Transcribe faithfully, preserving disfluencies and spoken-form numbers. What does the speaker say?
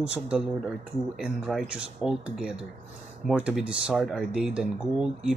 Rules of the Lord are true and righteous altogether. More to be desired are they than gold,